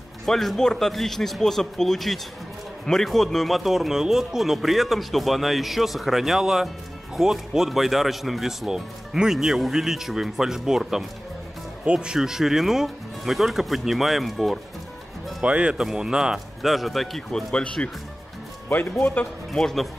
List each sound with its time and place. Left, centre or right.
0.2 s speech: centre
15.4 s speech: centre
18.7 s speech: left
19.5 s speech: centre